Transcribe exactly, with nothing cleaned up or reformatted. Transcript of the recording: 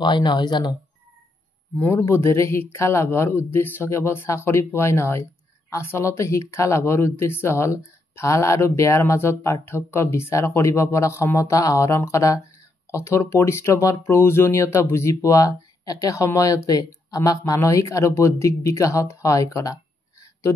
কয় নহয় জানো? মোৰ বোধেৰে শিক্ষা লাভৰ উদ্দেশ্য কেৱল চাকৰি পোৱাই নহয়। আচলতে শিক্ষা লাভৰ উদ্দেশ্য হ'ল ভাল আৰু বেয়াৰ মাজত পাৰ্থক্য বিচাৰ কৰিব পৰা ক্ষমতা আহৰণ কৰা, কঠোৰ পৰিশ্ৰমৰ প্ৰয়োজনীয়তা বুজি পোৱা, একে সময়তে আমাক মানসিক আৰু বৌদ্ধিক বিকাশত সহায় কৰা।।